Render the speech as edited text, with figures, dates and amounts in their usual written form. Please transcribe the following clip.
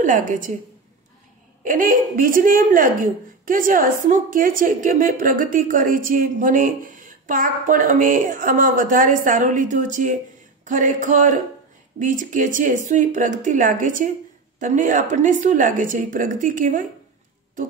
લાગે છે? એને બીજને એમ લાગ્યું કે જે હસમુખ કહે છે કે મેં પ્રગતિ કરી છે, મને પાક પણ અમે આમાં વધારે સારો લીધો છે, ખરેખર બીજ કે છે, શું એ પ્રગતિ લાગે છે તમને? આપણને શું લાગે છે, એ પ્રગતિ કહેવાય? તો